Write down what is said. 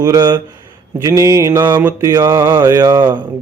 جنی نام دھیایا۔